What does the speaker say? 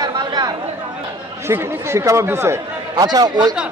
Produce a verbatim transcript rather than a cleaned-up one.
শিক শিক কাবাব দিছে। আচ্ছা, ওই।